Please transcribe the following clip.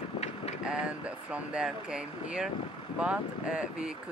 and from there came here, but we